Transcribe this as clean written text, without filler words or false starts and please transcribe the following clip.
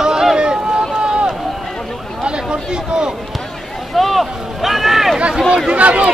Dale, cortito. Llegá, Simón, llegá vos.